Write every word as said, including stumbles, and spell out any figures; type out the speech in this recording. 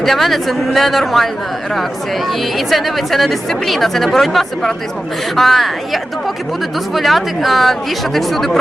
Для мене це ненормальна реакція, і, і це не це не дисципліна, це не боротьба з сепаратизмом. А я допоки будуть дозволяти а, вішати всюди.